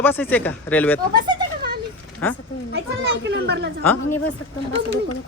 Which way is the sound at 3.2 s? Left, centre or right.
Right.